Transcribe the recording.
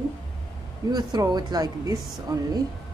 You throw it like this only.